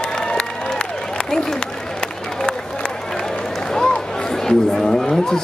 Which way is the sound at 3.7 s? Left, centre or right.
Centre.